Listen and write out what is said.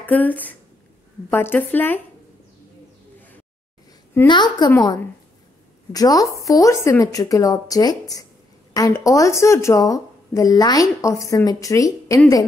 Butterfly. Now come on, draw 4 symmetrical objects and also draw the line of symmetry in them.